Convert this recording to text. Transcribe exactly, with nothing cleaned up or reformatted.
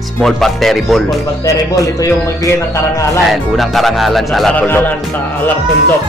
Small but terrible. Small but terrible. Ito yung magbigay ng karangalan. Ayan, unang karangalan sa Alarcon Loft. Karangalan sa Alarcon Loft.